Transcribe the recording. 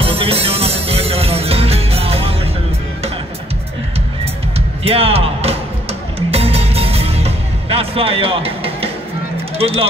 Yeah. That's why, yo. Good luck.